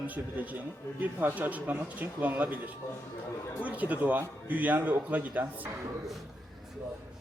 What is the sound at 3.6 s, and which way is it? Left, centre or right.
Speech, centre.